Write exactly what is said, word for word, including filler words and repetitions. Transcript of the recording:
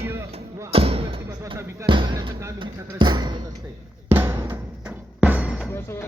व आत्मव्यक्तिमत्वाचा विकास करण्याचं काम ही छत्रसेना करत असते.